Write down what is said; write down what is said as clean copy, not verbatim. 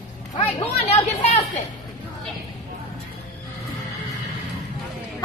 All right, go on now, get past it.